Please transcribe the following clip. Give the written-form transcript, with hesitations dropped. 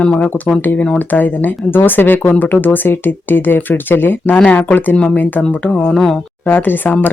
ನನ್ನ ಮಗ ಕುತ್ಕೊಂಡು ಟಿವಿ ನೋಡ್ತಾ ಇದ್ದಾನೆ. ದೋಸೆ ಬೇಕು ಅಂದ್ಬಿಟ್ಟು ದೋಸೆ ಇಟ್ಟಿಟ್ಟಿದ್ದೆ ಫ್ರಿಡ್ಜ್ ಅಲ್ಲಿ. ನಾನೇ ಹಾಕೊಳ್ತೀನಿ ಮಮ್ಮಿ ಅಂತ ಅಂದ್ಬಿಟ್ಟು ಅವನು ರಾತ್ರಿ ಸಾಂಬಾರ್.